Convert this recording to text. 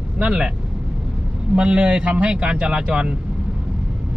นั่นแหละ มันเลยทำให้การจราจร